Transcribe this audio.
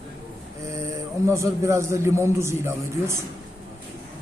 Ondan sonra biraz da limon tuzu ilave ediyoruz.